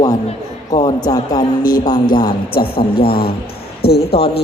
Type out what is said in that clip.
วันก่อนจากกันมีบางอย่างจะสัญญา ถึงตอนนี้